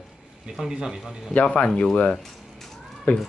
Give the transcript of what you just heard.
你放地上，你放地上。要放油的。哎呦。